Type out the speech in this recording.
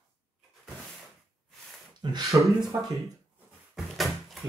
Ein schönes Paket.